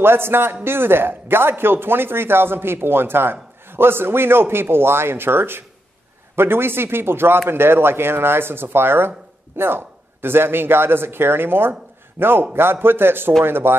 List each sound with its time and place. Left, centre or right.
0.0 s speech: right